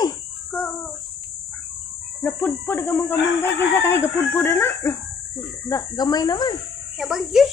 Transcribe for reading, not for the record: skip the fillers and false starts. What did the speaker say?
Napudpud gamang kamunggay kinsa kay gapudpud na. Gamay naman. Sa bagyo.